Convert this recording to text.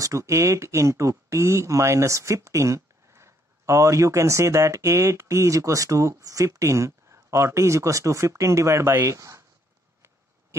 To 8 into t minus 15, or you can say that 8t is equals to 15, or t is equals to 15 divided by